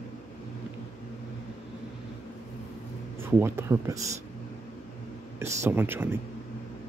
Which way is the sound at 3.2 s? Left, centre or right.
Centre.